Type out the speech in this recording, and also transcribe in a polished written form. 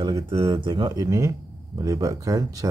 Kalau kita tengok ini melibatkan.